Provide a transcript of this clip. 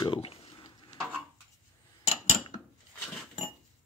Go.